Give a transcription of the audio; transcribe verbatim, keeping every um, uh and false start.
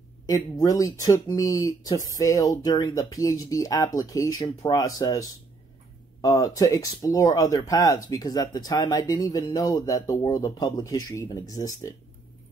It really took me to fail during the P H D application process uh, to explore other paths, because at the time I didn't even know that the world of public history even existed.